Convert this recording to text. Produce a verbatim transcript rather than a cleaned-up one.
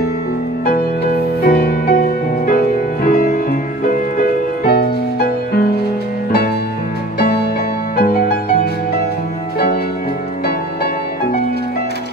(no speech)